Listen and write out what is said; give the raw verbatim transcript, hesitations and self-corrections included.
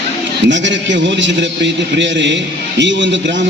ನಗರಕ್ಕೆ ಹೋಲಿಸಿದರೆ ಪ್ರೀತಿ ಪ್ರಿಯರೇ, ಈ ಒಂದು ಗ್ರಾಮ.